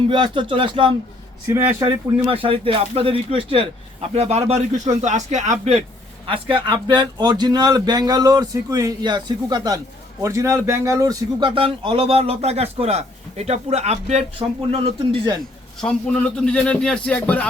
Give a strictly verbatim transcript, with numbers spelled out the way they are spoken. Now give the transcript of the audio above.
ব্যস্ত চলে আসলাম সিমাইয়ের শাড়ি, পূর্ণিমার শাড়িতে। আপনাদের রিকোয়েস্টের, আপনারা বারবার রিকোয়েস্ট করেন, তো আজকে আপডেট আজকে আপডেট অরিজিনাল ব্যাঙ্গালোর সিকু ইয়া সিকু কাতান, অরিজিনাল ব্যাঙ্গালোর সিকু কাতান, অল ওভার লতা কাজ করা। এটা পুরো আপডেট, সম্পূর্ণ নতুন ডিজাইন, সম্পূর্ণ নতুন ডিজাইনের নিয়ে আসছি একবারে।